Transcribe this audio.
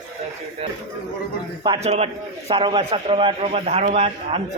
5 रुपये, 6 रुपये, 7 रुपये, 8 रुपये, 10 रुपये आमचं.